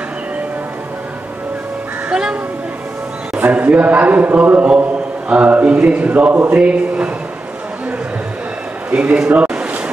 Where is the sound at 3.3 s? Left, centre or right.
Right.